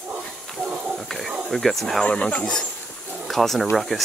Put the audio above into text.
Okay, we've got some howler monkeys causing a ruckus.